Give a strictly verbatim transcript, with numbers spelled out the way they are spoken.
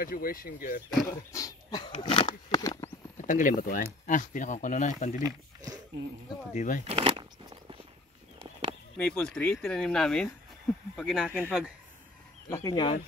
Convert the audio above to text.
Graduation gift. Tanggalin ba ito ay? Ah, pinakang na, pandilig. Mm-hmm. Pati ba? Maple tree, tinanim namin. Pag inakin, pag laki niyan.